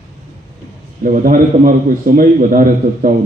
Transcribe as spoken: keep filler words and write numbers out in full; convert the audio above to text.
એટલે વધારે તમારો કોઈ સમય, વધારે ચર્ચાઓ.